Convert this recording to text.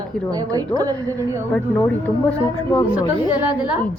ಇರುವಂಥದ್ದು. ಬಟ್ ನೋಡಿ, ತುಂಬ ಸೂಕ್ಷ್ಮವಾಗಿ ನೋಡಿ. ಈ.